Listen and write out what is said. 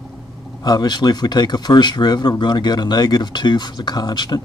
Obviously, if we take a first derivative, we're going to get a negative 2 for the constant.